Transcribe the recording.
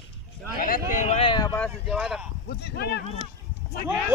Ganate, vaya, vas a llevar.